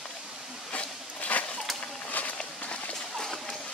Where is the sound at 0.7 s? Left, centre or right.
Left.